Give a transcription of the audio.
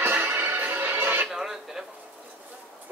Me hablan el teléfono.